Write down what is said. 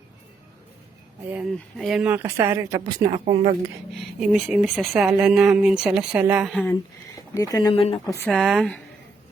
Ayan, ayan mga kasari, tapos na akong mag-imis-imis sa sala namin, sa lasalahan. Dito naman ako sa